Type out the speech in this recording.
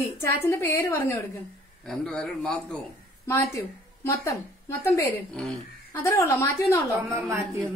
ചാച്ചന്റെ പേര് പറഞ്ഞു കൊടുക്കും. എന്റെ പേര് മാത്യു. മാത്യു. മൊത്തം പേര് അത്രേ ഉള്ളോ? മാത്യു എന്നുള്ളോ? മാത്യു.